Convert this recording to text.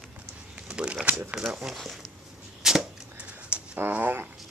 I believe that's it for that one.